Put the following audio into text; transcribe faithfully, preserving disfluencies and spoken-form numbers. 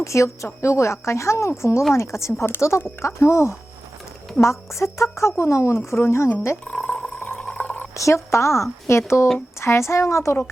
귀엽죠? 이거 약간 향은 궁금하니까 지금 바로 뜯어볼까? 어, 막 세탁하고 나온 그런 향인데? 귀엽다. 얘도 잘 사용하도록.